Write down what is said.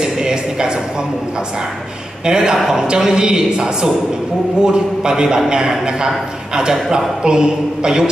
SMS ในการส่งข้อมูลข่าวสาร ในระดับของเจ้าหน้าที่สาธารณสุขหรือผู้ปฏิบัติงานนะครับ อาจจะปรับปรุงประยุกต์